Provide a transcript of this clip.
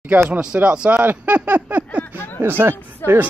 You guys want to sit outside? Here's